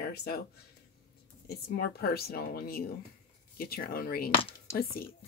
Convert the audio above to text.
So it's more personal when you get your own reading. Let's see.